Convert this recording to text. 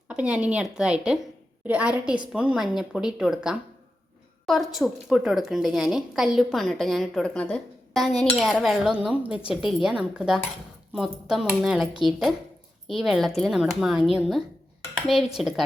അപ്പോൾ ഞാനിനി അടുത്തതായിട്ട് ഒരു അര ടീസ്പൂൺ മഞ്ഞൾപ്പൊടി ഇട്ട് കൊടുക്കാം. കുറച്ച് ഉപ്പ് ഇട്ട് കൊടുക്കുന്നുണ്ട്. ഞാൻ കല്ലുപ്പാണ് കേട്ടോ ഞാൻ ഇട്ട് കൊടുക്കുന്നത്. ഞാൻ ഈ വേറെ വെള്ളമൊന്നും വെച്ചിട്ടില്ല. നമുക്കിതാ മൊത്തം ഒന്ന് ഇളക്കിയിട്ട് ഈ വെള്ളത്തിൽ നമ്മുടെ മാങ്ങ ഒന്ന് വേവിച്ചെടുക്കാം.